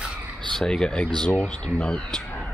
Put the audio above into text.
Sega exhaust note.